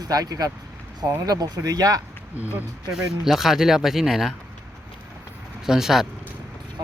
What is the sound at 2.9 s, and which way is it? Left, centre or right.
Speech, centre.